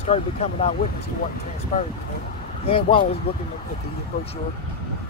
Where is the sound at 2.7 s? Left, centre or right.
Centre.